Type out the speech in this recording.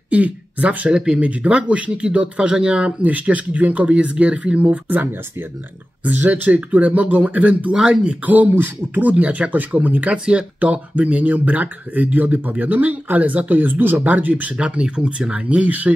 I zawsze lepiej mieć dwa głośniki do odtwarzania ścieżki dźwiękowej z gier, filmów zamiast jednego. Z rzeczy, które mogą ewentualnie komuś utrudniać jakoś komunikację, to wymienię brak diody powiadomień, ale za to jest dużo bardziej przydatny i funkcjonalniejszy.